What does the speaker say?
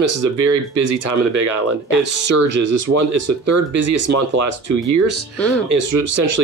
This is a very busy time in the Big Island. It surges. It's the third busiest month the last 2 years. It's essentially